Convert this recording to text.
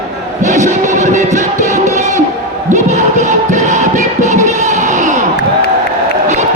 বৈষম্য বিরোধী ছাত্র আন্দোলন গোপালগঞ্জ জেলা বিপ্লবী।